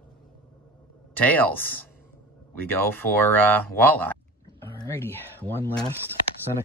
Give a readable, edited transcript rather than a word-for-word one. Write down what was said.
Tails. We go for walleye. Alrighty, one last Seneca.